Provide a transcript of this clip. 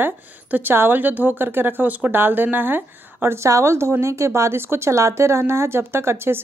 तो चावल जो धो करके रखा उसको डाल देना है और चावल धोने के बाद इसको चलाते रहना है जब तक अच्छे से।